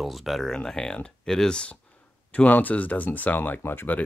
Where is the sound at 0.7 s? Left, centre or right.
Centre.